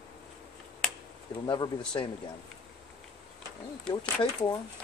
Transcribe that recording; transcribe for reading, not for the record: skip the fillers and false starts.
It'll never be the same again. Get what you pay for.